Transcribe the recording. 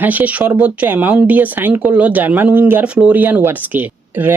সর্বোচ্চ অ্যামাউন্ট দিয়ে সাইন করলো জার্মান উইঙ্গার ফ্লোরিয়ান ওয়ার্টসকে।